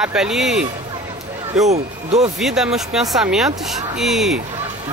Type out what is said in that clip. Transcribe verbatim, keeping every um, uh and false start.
Ali eu dou vida a meus pensamentos e.